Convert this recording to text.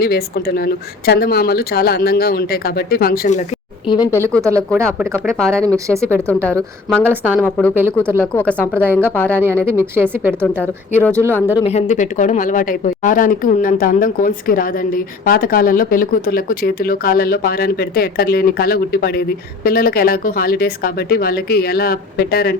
వేసుకుంటున్నాను. చందమామలు చాలా అందంగా ఉంటాయి కాబట్టి ఫంక్షన్లకి, ఈవెన్ పెళ్లి కూతుర్లకు కూడా అప్పటికప్పుడే పారాని మిక్స్ చేసి పెడుతుంటారు. మంగళ స్నానం అప్పుడు పెళ్లి కూతుర్లకు ఒక సంప్రదాయంగా పారాని అనేది మిక్స్ చేసి పెడుతుంటారు. ఈ రోజుల్లో అందరూ మెహందీ పెట్టుకోవడం అలవాటైపోయింది. పారానికి ఉన్నంత అందం కోన్స్కి రాదండి. పాతకాలంలో పెళ్లి కూతుర్లకు చేతిలో కాళ్ళల్లో పారాని పెడితే ఎక్కర్లేని కళ ఉట్టిపడేది. పిల్లలకు ఎలాగో హాలిడేస్ కాబట్టి వాళ్ళకి ఎలా పెట్టారంటే.